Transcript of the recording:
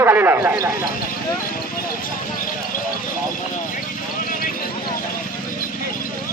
झालेला आहे.